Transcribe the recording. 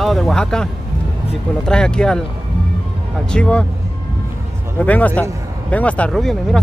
De Oaxaca. Y pues lo traje aquí al chivo. Pues vengo hasta Rubio, me miro.